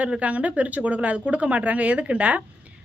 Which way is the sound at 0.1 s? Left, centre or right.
Right.